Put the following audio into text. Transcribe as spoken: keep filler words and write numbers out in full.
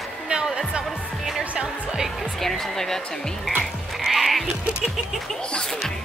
No, that's not what a scanner sounds like. A scanner sounds like that to me.